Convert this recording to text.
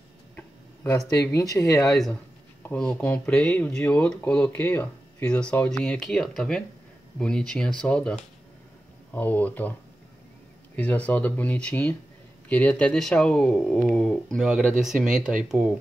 Gastei R$ 20, ó. Comprei o diodo, coloquei, ó. Fiz a soldinha aqui, ó, tá vendo? Bonitinha a solda, ó. Ó o outro, ó. Fiz a solda bonitinha. Queria até deixar o meu agradecimento aí pro